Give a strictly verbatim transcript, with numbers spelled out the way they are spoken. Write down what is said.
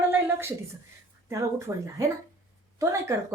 लय लक्ष तिचं त्याला उठवायला आहे ना, तो नाही करत.